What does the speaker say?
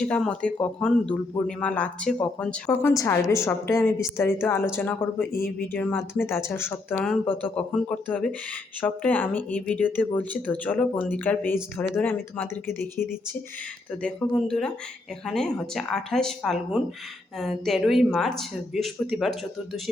মতে কখন দোল পূর্ণিমা লাগছে, কখন কখন ছাড়বে, সবটাই আমি বিস্তারিত আলোচনা করব এই ভিডিওর মাধ্যমে। তাছাড়া সত্যনারায়ণ ব্রত কখন করতে হবে সবটাই আমি এই ভিডিওতে বলছি। তো চলো পঞ্জিকার পেজ ধরে ধরে আমি তোমাদেরকে দেখিয়ে দিচ্ছি। তো দেখো বন্ধুরা, এখানে হচ্ছে 28 ফাল্গুন 13ই মার্চ বৃহস্পতিবার চতুর্দশী।